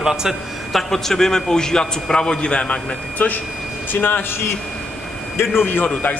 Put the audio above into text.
20, tak potřebujeme používat supravodivé magnety, což přináší jednu výhodu. Tak.